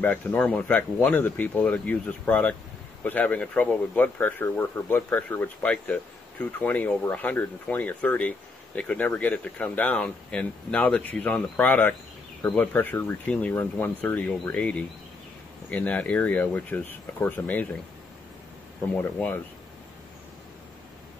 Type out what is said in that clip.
Back to normal. In fact, one of the people that had used this product was having a trouble with blood pressure where her blood pressure would spike to 220 over 120 or 30. They could never get it to come down, and now that she's on the product, her blood pressure routinely runs 130 over 80 in that area, which is, of course, amazing from what it was.